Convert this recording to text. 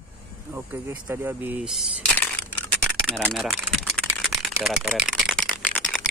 Oke guys, tadi habis merah-merah coret-coret.